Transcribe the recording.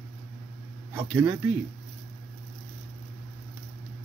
How can that be?